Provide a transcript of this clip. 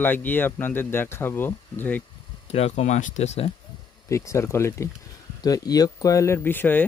লাগিয়ে আপনাদের দেখাবো যে কীরকম আসতেছে পিকচার কোয়ালিটি। তো ইয়োক কয়েলের বিষয়ে।